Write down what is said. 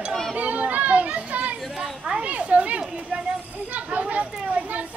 I am so confused right now. I went up there like this.